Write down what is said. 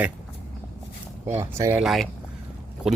พอใส่หลายๆ